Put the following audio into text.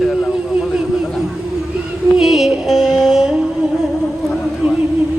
เอ๋ย